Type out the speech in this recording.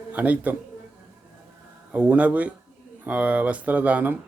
அனைத்தும், உணவு, வஸ்திரதானம்.